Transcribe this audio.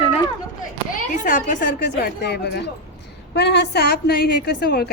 ना, हे सापासारखंच वाटतंय बघा, पण हा साप नाही हे कसं ओळख?